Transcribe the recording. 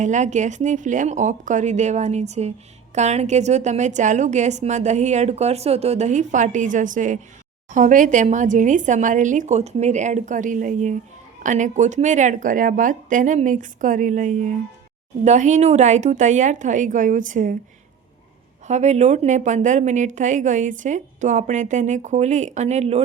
પહેલાં ગેસની flame of કરી દેવાની છે, કારણ કે જો તમે ચાલુ ગેસમાં દહીં એડ કરશો તો દહીં ફાટી જશે. હવે તેમાં ઝીણી સમારેલી કોથમીર એડ કરી લઈએ અને કોથમીર એડ કર્યા બાદ તેને મિક્સ કરી લઈએ. દહીંનું રાયતું તૈયાર થઈ ગયું છે. હવે લોટને 15 મિનિટ થઈ ગઈ છે, તો આપણે તેને ખોલી અને લોટ.